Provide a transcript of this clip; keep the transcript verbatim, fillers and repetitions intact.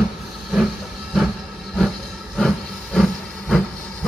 (no speech)